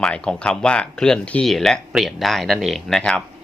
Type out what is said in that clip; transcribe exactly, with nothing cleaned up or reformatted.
หมายของคำว่าเคลื่อนที่และเปลี่ยนได้นั่นเองนะครับ